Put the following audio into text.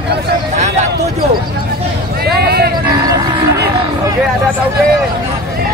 Tambah 7. Oke, ada oke.